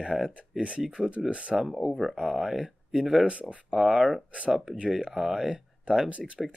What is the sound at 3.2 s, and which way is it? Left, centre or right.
Speech, right.